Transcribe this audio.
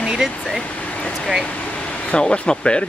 Needed, so that's great. Oh, that's not bad.